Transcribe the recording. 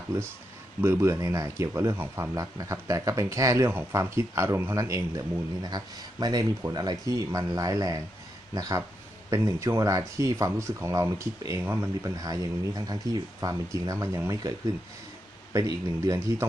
หรือ เบื่อเบื่อหน่ายๆเกี่ยวกับเรื่องของความรักนะครับ แต่ก็เป็นแค่เรื่องของความคิดอารมณ์เท่านั้นเอง The Moon นี้นะครับ ไม่ได้มีผลอะไรที่มันร้ายแรงนะครับ เป็นหนึ่งช่วงเวลาที่ความรู้สึกของเรามันคิดไปเองว่ามันมีปัญหาอย่างนี้ทั้งที่ความเป็นจริงแล้วมันยังไม่เกิดขึ้น เป็นอีกหนึ่งเดือนที่ต้อง